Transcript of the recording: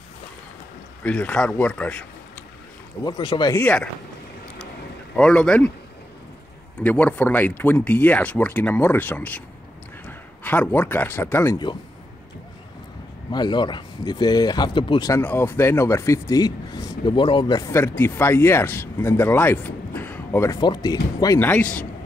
This is hard workers. The workers over here, all of them, they work for like 20 years working at Morrisons. Hard workers, I'm telling you. My Lord, if they have to put some of them over 50, they work over 35 years in their life. Over 40. Quite nice.